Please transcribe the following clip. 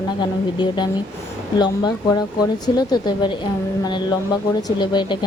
না, কেন ভিডিওটা আমি লম্বা করেছিল তো এবার মানে লম্বা করেছিল, এবার এটাকে।